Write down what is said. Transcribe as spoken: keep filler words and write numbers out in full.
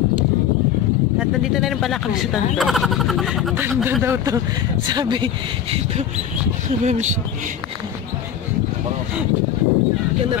At nandito na rin pala kami sa Tondo. Tondo daw to. Sabi, ito. Ganda.